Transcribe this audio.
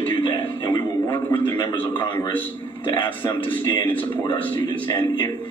Do that, and we will work with the members of Congress to ask them to stand and support our students. And if